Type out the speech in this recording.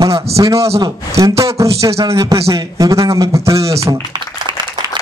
మన శ్రీనివాసులు ఎంతో కృషి చేసినారని చెప్పేసి ఈ విధంగా మీకు తెలియజేస్తున్నాం.